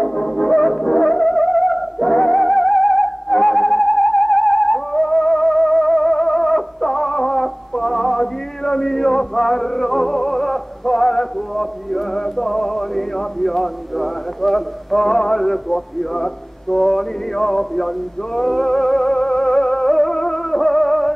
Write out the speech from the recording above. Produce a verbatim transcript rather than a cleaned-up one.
Al tuo piede son io piangente, al tuo piede son io piangente.